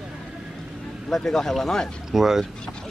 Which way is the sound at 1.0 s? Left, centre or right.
Centre.